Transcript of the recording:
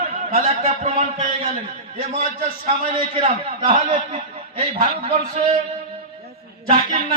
তাহলে একটা প্রমাণ পেয়ে গেলেন। এ মুআজ্জাজ সামাইনে কিরাম, তাহলে এই ভারতবর্ষে জাকির।